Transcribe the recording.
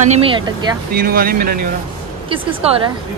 आने में ही अटक गया। तीनों का नहीं, मेरा नहीं हो रहा। किस किस का हो रहा है?